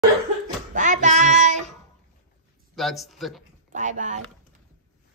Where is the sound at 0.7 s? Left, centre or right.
Right.